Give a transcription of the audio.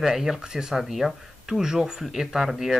الاقتصادية، toujours في الإطار ديال.